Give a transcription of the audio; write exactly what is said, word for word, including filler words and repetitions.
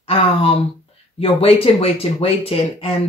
Um, you're waiting, waiting, waiting, and